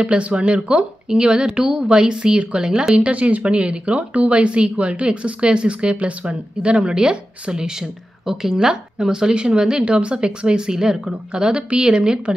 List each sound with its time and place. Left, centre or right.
0.0 s speech: right
3.0 s speech: right